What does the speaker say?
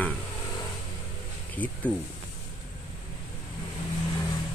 Gitu.